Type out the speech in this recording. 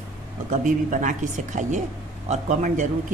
और कभी भी बना के इसे खाइए और कमेंट ज़रूर।